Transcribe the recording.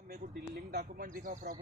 मेरे को link document दिखाओ प्रॉपर।